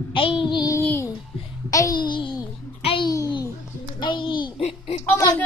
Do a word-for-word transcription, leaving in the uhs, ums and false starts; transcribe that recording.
Ay, ay, ay, ay. Oh my god.